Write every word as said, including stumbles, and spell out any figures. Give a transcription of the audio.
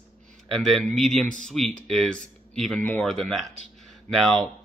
And then medium sweet is even more than that. Now,